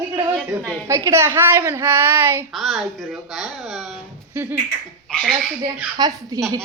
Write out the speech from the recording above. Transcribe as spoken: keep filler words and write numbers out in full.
इकडे बघ. इकडं हाय म्हण, हाय. हाय कर हो काय. तर असू द्या, हसती.